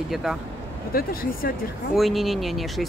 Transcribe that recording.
Да. Вот это 60 дирхам? Ой, не-не-не, 60.